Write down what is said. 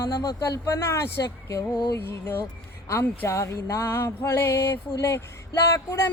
नवकल्पना शक्य होईल. आमच्या विना फळे फुले लाकूड.